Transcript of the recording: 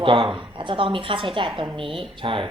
ต้อง อาจจะต้องมีค่าใช้จ่ายตรงนี้ ใช่